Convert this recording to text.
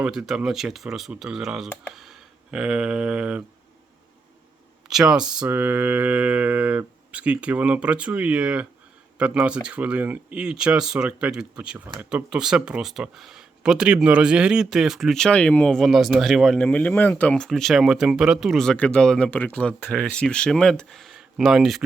Там на четверо суток зразу. Час, скільки воно працює, 15 хвилин, і час 45 відпочиває. Тобто все просто. Потрібно розігріти, включаємо, вона з нагрівальним елементом, включаємо температуру, закидали, наприклад, сівший мед, на ніч.